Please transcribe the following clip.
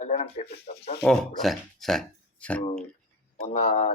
కళ్యాణం చేపిస్తాం sir. ఓ sir sir sir. మొన్న.